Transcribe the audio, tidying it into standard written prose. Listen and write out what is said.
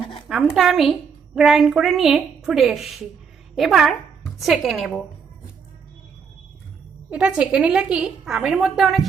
আমটা আমি গ্রাইন্ড করে নিয়ে ফিরে এসেছি। এবার ছেঁকে নেব। এটা ছেঁকে নিলে কি আমের মধ্যে অনেক